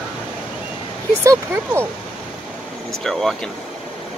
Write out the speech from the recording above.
He's so purple. You can start walking.